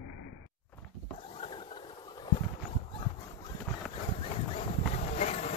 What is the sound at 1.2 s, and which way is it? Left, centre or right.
Boat, centre.